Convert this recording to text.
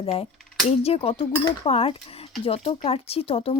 দেয়। এর যে কতগুলো পার্ট, যত কাটছি তত।